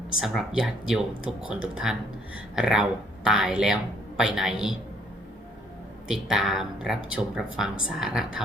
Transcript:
สำหรับญาติโยมทุกคนทุกท่าน เราตายแล้วไปไหน ติดตามรับชมรับฟังสาระธรรม